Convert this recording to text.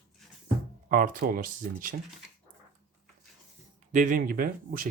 Artı olur sizin için. Dediğim gibi bu şekilde.